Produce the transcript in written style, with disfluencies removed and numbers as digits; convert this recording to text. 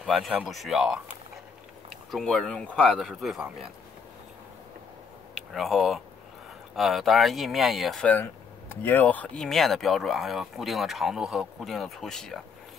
完全不需要啊。中国人用筷子是最方便的。然后，当然意面也有意面的标准啊，有固定的长度和固定的粗细啊。